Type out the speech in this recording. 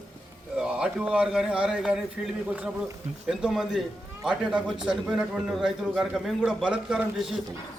RTO గారు కానీ RI కానీ ఫీల్డ్ మీకు వచ్చినప్పుడు ఎంతోమంది హార్ట్ అటాక్ వచ్చి చనిపోయినటువంటి రైతులు కనుక మేము కూడా బలాత్కారం చేసి.